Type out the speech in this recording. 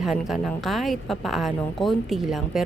Ka ng kahit papaanong konti lang. Pero